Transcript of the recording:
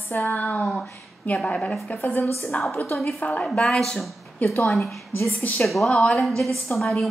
E a Bárbara fica fazendo sinal pro Tony falar baixo. E o Tony diz que chegou a hora de eles tomarem.